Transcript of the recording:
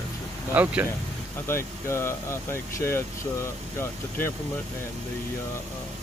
Okay. I think Shad's got the temperament and the